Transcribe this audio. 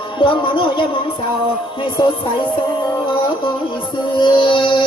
ดวงมโนอย่ามองเศร้าให้สดใสสอยซื่